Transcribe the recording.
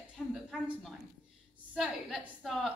September pantomime. So let's start.